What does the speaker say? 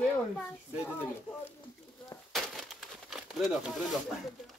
سيد النبي. بري داخل، بري داخل.